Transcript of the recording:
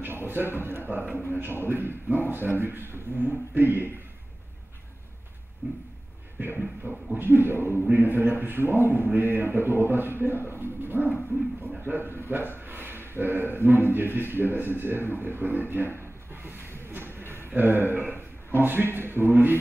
Chambre seule, quand il n'y en a pas, on a une chambre de vie. Non, c'est un luxe que vous vous payez. Puis après, on peut continuer, dire, vous voulez une infirmière plus souvent, vous voulez un plateau repas super, ben, voilà, oui, première classe, deuxième classe. Nous, on a une directrice qui vient de la SNCF, donc elle connaît bien. Ensuite, vous nous dites,